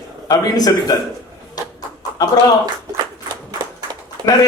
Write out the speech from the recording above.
அப்படின்னு சேர்த்துக்கிட்டாரு. அப்புறம் நிறைய.